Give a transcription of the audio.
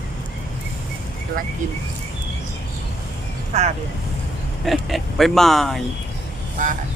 กำลังกิน ท่าเดียว บ๊ายบาย บาย